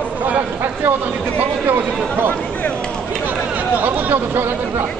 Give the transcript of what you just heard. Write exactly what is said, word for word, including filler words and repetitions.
Торгуулж яваад торгуулж яваад.